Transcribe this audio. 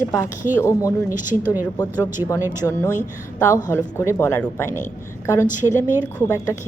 পাখি ও মনুর নিশ্চিন্ত নিরুপদ্রব জীবনের জন্যই তাও হলফ করে বলার উপায় নেই, কারণ ছেলে মেয়ের খুব একটা।